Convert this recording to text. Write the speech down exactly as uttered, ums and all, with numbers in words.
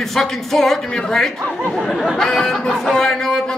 Fucking four, give me a break. And before I know it, one